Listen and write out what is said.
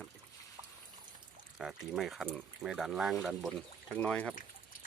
ตีไม้คันไม้ดันล่างดันบนจักหน้อยครับ